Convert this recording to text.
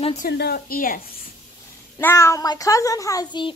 Nintendo ES. Now, my cousin has the